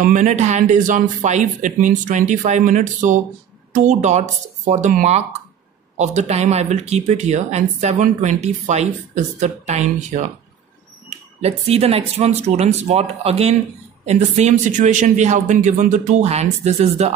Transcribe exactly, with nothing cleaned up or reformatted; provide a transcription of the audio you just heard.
Minute hand is on five, it means twenty-five minutes. So two dots for the mark of the time, I will keep it here, and seven twenty-five is the time here. Let's see the next one, students. What again, in the same situation we have been given the two hands. This is the